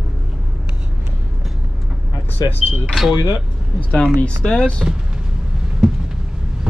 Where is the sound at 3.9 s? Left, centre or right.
Left.